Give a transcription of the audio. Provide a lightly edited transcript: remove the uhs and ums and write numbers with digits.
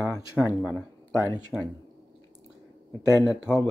ឆ្ងាញ់បាទណាតែនេះឆ្ងាញ់តែ nettle។